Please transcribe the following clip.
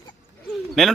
నేను.